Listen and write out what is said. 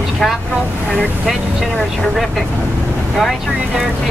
Capital and our detention center is horrific. Guys are there.